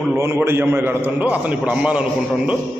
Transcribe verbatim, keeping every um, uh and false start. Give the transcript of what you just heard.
Loan కూడా EMI కడుతుండు. అతను ఇప్పుడు అమ్మాలనుకుంటుండు.